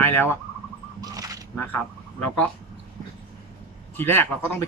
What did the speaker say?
แล้วอะนะครับ เราก็ ทีแรกเราก็ต้องไป